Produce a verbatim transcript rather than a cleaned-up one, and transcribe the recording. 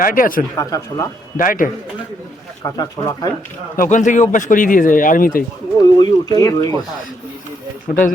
ডায়েটে আছেন? কাঁচা ছোলা। ডায়েটে? কাঁচা ছোলা খাই। ওখান থেকে অভ্যাস করিয়ে দিয়েছে আর্মিতেই। ওই ওই ওটাই রয়ে গেছে। ওটা।